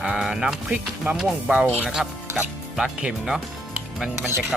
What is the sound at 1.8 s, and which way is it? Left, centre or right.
Speech, centre.